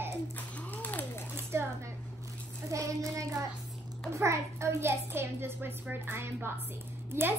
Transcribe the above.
Okay. I still haven't. Okay, and then I got a prize. Oh yes, Tatum just whispered, I am bossy. Yes.